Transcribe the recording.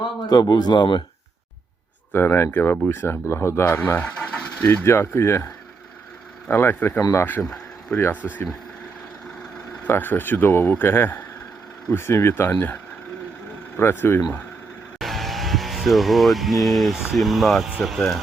Хто був з нами? Старенька бабуся благодарна і дякує електрикам нашим переяславським. Так що чудово в УКГ. Усім вітання. Працюємо. Сьогодні 17.